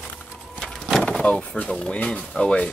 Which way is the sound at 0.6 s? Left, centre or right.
Centre.